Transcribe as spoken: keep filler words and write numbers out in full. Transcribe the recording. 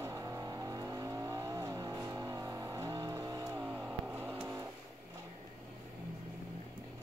(no speech)